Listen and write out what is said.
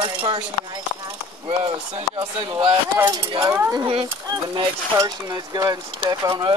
First person, well, as soon as y'all see the last person go, the next person needs to go ahead and step on up.